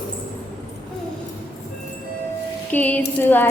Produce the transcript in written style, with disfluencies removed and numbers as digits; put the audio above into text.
Keys.